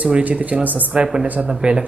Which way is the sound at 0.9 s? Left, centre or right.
Right.